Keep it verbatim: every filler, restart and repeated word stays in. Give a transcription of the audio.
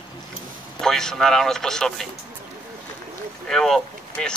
Koji su naravno sposobniji. Evo, mi.